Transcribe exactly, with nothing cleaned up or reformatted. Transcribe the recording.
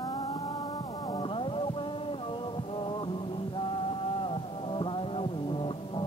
Fly away, oh glory, fly away.